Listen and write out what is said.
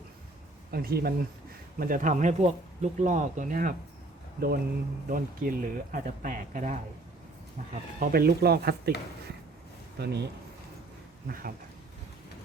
บางทีมันจะทำให้พวกลูกลอกตัวเนี้ยครับ โดนกินหรืออาจจะแตกก็ได้ นะครับเพราะเป็นลูกลอกพลาสติก ตัวนี้ นะครับ